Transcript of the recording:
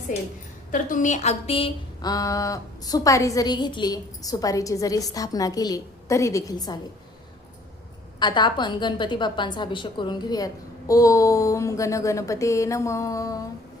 असेल तर तुम्ही अगदी सुपारी जरी घेतली, सुपारीची जरी स्थापना केली तरी देखील चालेल. आता आपण गणपती बाप्पांचा अभिषेक करून घेऊयात. ओम गण गणपते नमः.